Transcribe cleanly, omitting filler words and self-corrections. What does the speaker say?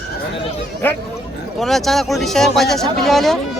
कोणाला चांगला क्वालिटी शेळ्या पाहिजे असेल पिलेवाल्या.